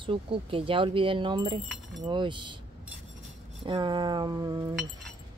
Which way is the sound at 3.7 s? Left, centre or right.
Centre.